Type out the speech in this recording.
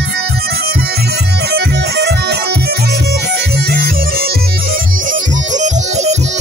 (no speech)